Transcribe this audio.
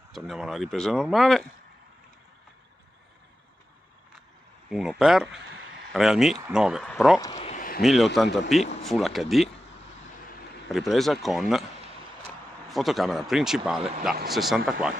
Torniamo alla ripresa normale. 1 per Realme 9 Pro 1080p Full HD, ripresa con fotocamera principale da 64.